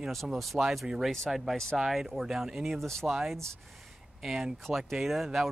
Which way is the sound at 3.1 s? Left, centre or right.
Centre.